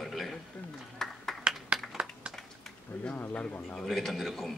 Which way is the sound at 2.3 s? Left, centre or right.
Centre.